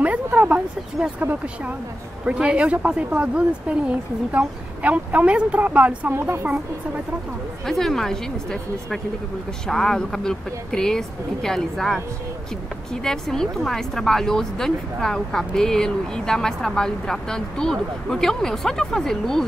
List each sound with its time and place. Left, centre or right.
0.0 s a sound: right
1.2 s speech: right
6.1 s a woman's voice: right
7.6 s a woman's voice: centre